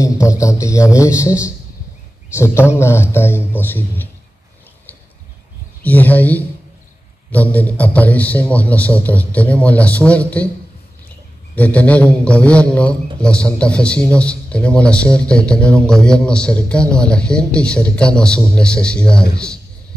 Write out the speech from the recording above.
Importante y a veces se torna hasta imposible. Y es ahí donde aparecemos nosotros. Tenemos la suerte de tener un gobierno, los santafesinos tenemos la suerte de tener un gobierno cercano a la gente y cercano a sus necesidades.